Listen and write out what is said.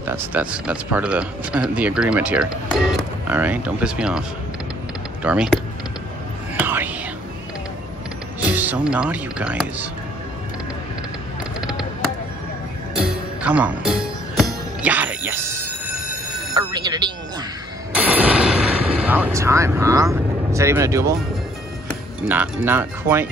That's part of the agreement here. All right, don't piss me off. Dormy. Naughty. She's so naughty, you guys. Come on. Got it, yes. A ring-a-ding. About time, huh? Is that even a doable? Not quite.